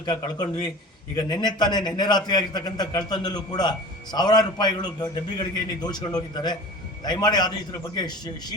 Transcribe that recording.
ಕಳ್ಕೊಂಡ್ವಿ. ಈಗ ನಿನ್ನೆ ತಾನೇ, ನಿನ್ನೆ ರಾತ್ರಿ ಆಗಿರ್ತಕ್ಕಂಥ ಕಳ್ತನದಲ್ಲೂ ಕೂಡ ಸಾವಿರಾರು ರೂಪಾಯಿಗಳು ಡಬ್ಬಿಗಳಿಗೆ ಇಲ್ಲಿ ದೋಚ್ಕೊಂಡು ಹೋಗಿದ್ದಾರೆ. ದಯಮಾಡಿ ಆದ ಇದ್ರ ಬಗ್ಗೆ.